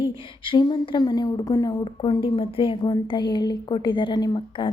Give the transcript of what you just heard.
ಶ್ರೀಮಂತರ ಮನೆ ಹುಡುಗನ ಹುಡ್ಕೊಂಡು ಮದುವೆ ಆಗು ಅಂತ ಹೇಳಿ ಕೊಟ್ಟಿದ್ದಾರೆ ನಿಮ್ಮ ಅಕ್ಕ.